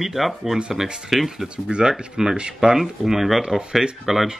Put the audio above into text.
Meetup und es haben extrem viele zugesagt. Ich bin mal gespannt. Oh mein Gott, auf Facebook allein schon.